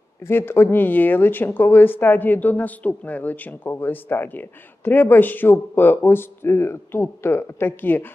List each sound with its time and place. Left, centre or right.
0.2 s speech: left